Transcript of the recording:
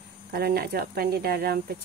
Kalau nak jawapan dia dalam pecahan.